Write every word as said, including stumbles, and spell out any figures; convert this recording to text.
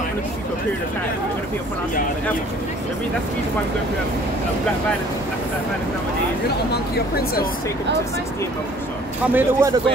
Going to be for a period of time. They're going to be upon us forever. The reason, that's the reason why we go through um, black violence, black, black violence nowadays. You're not a monkey, you're a princess. So take it to sixty-eight months or so. Come hear the word of God.